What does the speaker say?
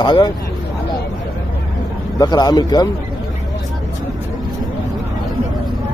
حاجة؟ دخل عامل كام؟